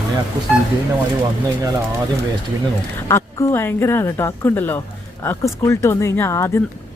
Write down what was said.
അക്കു CBI മാതിരി വന്നു കഴിഞ്ഞാൽ ആദ്യം വേസ്റ്റ് ബിന്ന് നോക്കും. അക്കു ഭയങ്കരമാണ് കേട്ടോ. അക്കുണ്ടല്ലോ, അക്കു സ്കൂളിട്ട് വന്നു കഴിഞ്ഞാൽ ആദ്യം